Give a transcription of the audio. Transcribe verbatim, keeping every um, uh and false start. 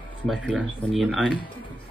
Zum Beispiel von jedem ein.